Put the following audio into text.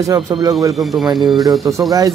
आप सब लोग, welcome to my new video. तो सो गाइस।